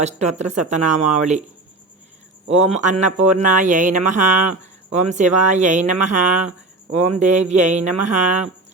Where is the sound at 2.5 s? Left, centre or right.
Right.